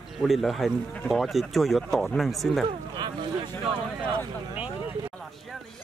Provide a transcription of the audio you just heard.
Ua li lawv hais nqov ces cuag yuav tom neeg xwb ntag.